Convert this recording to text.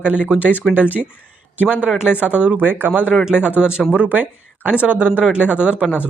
आलेली 39 क्विंटलची. किमान दर भेटले 7,000 रुपये, कमाल दर भेटले 7,100 रुपये आणि सर्वात दर भेटले 7,050.